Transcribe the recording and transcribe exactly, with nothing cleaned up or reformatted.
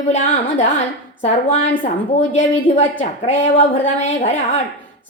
വിപുലാമദാൽ സർവാൻ സംപൂജ്യ വിധിവച്ചക്രേവ ഭൃതമേകരാട്.